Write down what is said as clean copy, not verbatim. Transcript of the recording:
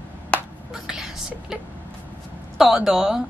Ibang klase. Like, todo.